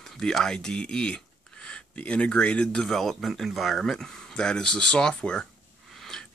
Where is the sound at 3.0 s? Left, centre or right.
Centre.